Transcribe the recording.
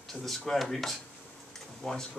to the square root of y squared.